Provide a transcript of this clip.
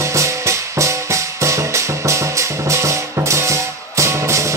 (no speech)